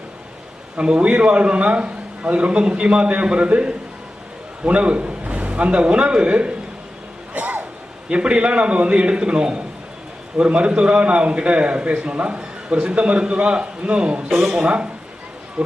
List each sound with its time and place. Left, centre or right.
0.8 s a man's voice: right
7.3 s a sound: right
8.1 s a man's voice: right